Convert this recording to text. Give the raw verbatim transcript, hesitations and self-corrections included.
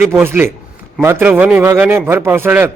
पोहोचले. मात्र वन विभागाने भर पावसाळ्यात.